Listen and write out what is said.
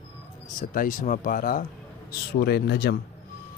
27वां पारा सूरह नजम।